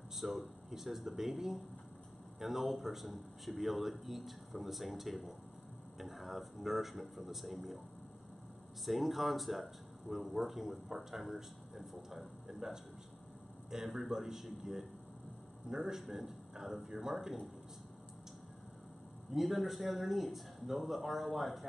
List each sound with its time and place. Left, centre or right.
0.1 s a man's voice: centre
8.8 s a man's voice: centre
19.3 s speech: centre